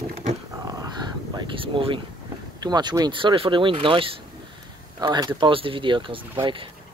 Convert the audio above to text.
Bike is moving. Too much wind. Sorry for the wind noise. I have to pause the video because the bike.